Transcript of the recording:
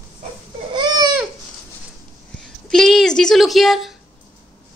Please, Disu, look here.